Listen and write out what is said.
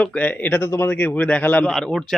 এটা তো তোমাদেরকে ঘুরে দেখালাম। আর ওর।